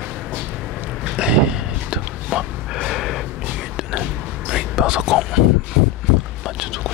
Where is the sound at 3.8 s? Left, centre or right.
Centre.